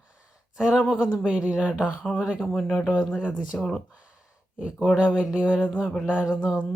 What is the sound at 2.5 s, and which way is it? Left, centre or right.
Speech, centre.